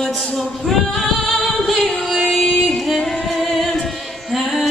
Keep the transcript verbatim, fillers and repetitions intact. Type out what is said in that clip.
So proudly we hailed.